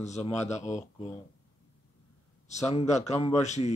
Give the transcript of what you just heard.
زما دا اوښکو. څنګه کم به شي.